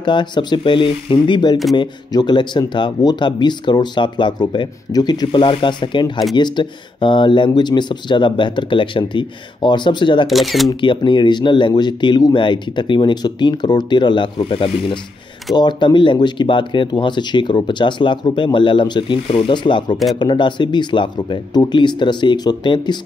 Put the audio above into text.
का सबसे पहले हिंदी बेल्ट में जो कलेक्शन था वो था 20 करोड़ 7 लाख रुपए, जो कि RRR का second highest language में सबसे ज़्यादा बेहतर कलेक्शन थी। और सबसे ज़्यादा कलेक्शन उनकी अपनी रीजनल लैंग्वेज तेलुगु में आई थी, तकरीबन 103 करोड़ 13 लाख रुपए का बिजनेस। तो और तमिल लैंग्वेज की बात करें तो वहाँ से 6 करोड़ 50 लाख रुपए, मलयालम से 3 करोड़ 10 लाख रुपए और कन्नड़ा से 20 लाख रुपए। टोटली इस तरह से 133।